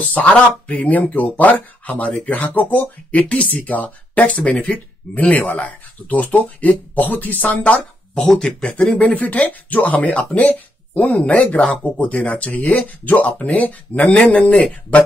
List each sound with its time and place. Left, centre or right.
0.1 s speech: left
8.2 s speech: centre
8.6 s speech: left